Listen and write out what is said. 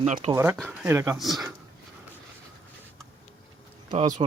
Standart olarak Elegance. Daha sonra.